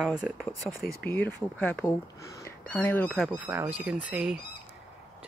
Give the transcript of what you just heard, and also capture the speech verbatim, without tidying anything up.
It puts off these beautiful purple, tiny little purple flowers. You can see.